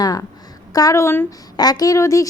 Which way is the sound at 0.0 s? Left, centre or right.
Centre.